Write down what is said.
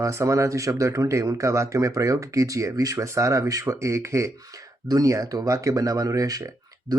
समानार्थी शब्द ढूंढे, उनका वाक्य में प्रयोग कीजिए. વિશ્વ, સારા વિશ્વ એક હે. દુનિયા, તો વાક્ય બનાવવાનું રહેશે.